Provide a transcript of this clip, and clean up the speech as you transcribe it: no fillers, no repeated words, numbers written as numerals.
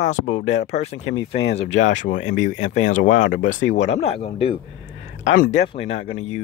Possible that a person can be fans of Joshua and be fans of Wilder, but see what I'm not going to do, I'm definitely not going to use.